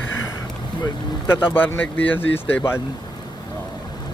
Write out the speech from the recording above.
Tatabarnek diyan si Esteban. Oo.